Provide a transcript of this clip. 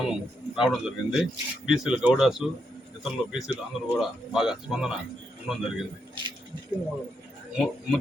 రావడం జరిగింది. బీసీలు, గౌడాసు, ఇతరులు బీసీలు అందరూ కూడా బాగా స్పందన ఉండడం జరిగింది.